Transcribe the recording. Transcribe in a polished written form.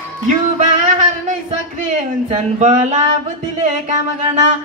युवाहरू नै सक्रिय हुन्छन् बल बुद्धिले काम गर्न।